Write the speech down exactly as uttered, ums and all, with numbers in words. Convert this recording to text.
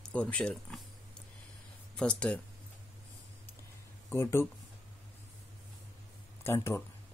ஒரு நிமிஷம் இருக்கு. First go to control.